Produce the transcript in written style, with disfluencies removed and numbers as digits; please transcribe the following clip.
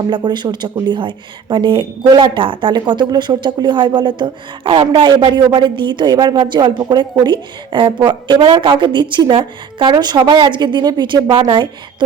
গামলা করে সরচাকুলি হয়, মানে গোলাটা, তাহলে কতগুলো সরচাকুলি হয় বলো তো? আর আমরা এবারই ওবারে দিই, তো এবার ভাবছি অল্প করে করি। এবার আর কাউকে দিচ্ছি না, কারণ সবাই আজকের দিনে পিঠে বানায়। তো।